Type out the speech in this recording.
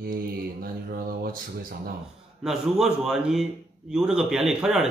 咦，那你说我吃亏上当了。那如果说你有这个便利条件的。